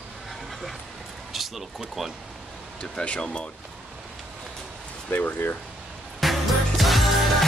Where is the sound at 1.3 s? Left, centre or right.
Centre.